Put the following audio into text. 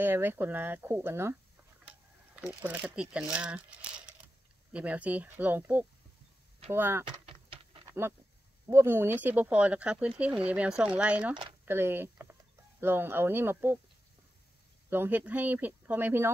ไว้คนละคุกันเนาะ คุคนละกระติกกันว่า ยายแมวสิลองปลูก เพราะว่าหมากบวบงูนี่สิบ่พอนะคะ พื้นที่ของยายแมว 2 ไร่เนาะ ก็เลยลองเอานี่มาปลูก ลองเฮ็ดให้พ่อแม่พี่น้อง